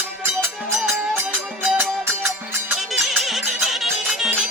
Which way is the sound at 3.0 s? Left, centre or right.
Centre.